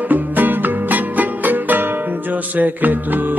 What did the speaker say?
Yo sé que tú.